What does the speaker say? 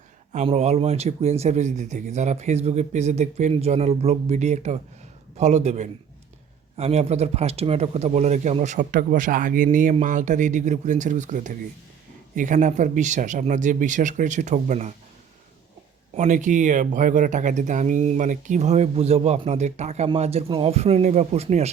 আমরা অল বাংলাদেশে courier service দিয়ে থাকি। যারা ফেসবুকে পেজে দেখবেন জয়নাল ব্লগ বিডি একটা ফলো দেবেন। আমি আপনাদের ফার্স্ট টাইম একটা কথা বলে রাখি, আমরা সব টাকা পয়সা আগে নিয়ে মালটা রেডি করে কুরিয়ার সার্ভিস করে থাকি। এখানে আপনার বিশ্বাস, আপনার যে বিশ্বাস করে সে ঠকবে না। অনেকেই ভয় করে টাকা দিতে। আমি মানে কীভাবে বুঝাবো আপনাদের, টাকা মাঝের কোনো অপশনই নেই বা প্রশ্নই আসে।